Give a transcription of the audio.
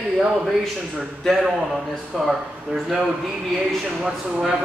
The elevations are dead on on this car. There's no deviation whatsoever.